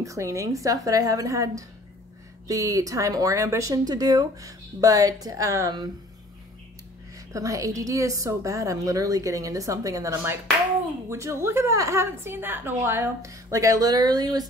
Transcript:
Cleaning stuff that I haven't had the time or ambition to do, but my ADD is so bad. I'm literally getting into something and then I'm like, oh, would you look at that? I haven't seen that in a while. Like I literally was